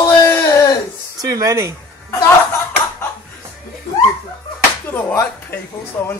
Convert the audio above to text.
Too many. Gotta like people, so I